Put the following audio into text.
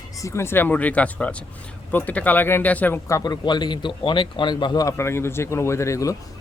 সিকোয়েন্সের এমব্রয়ডারি কাজ করা আছে। প্রত্যেকটা কালার গ্যারান্টি আছে এবং কাপড়ের কোয়ালিটি কিন্তু অনেক অনেক ভালো। আপনারা কিন্তু যে কোনো ওয়েদারে এগুলো